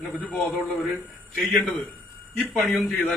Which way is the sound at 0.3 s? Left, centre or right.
Centre.